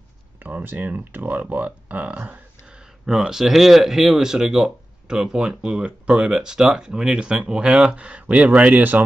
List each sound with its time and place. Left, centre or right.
0.4 s speech: right
3.1 s speech: centre